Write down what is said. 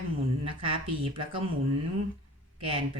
หมุนนะคะ บีบแล้วก็หมุนแกนไป